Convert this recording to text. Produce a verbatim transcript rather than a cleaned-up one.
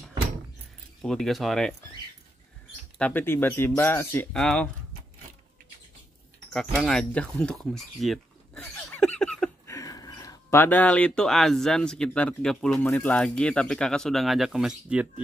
Pukul tiga sore. Tapi tiba-tiba si Al kakak ngajak untuk ke masjid. Padahal itu azan sekitar tiga puluh menit lagi, tapi kakak sudah ngajak ke masjid.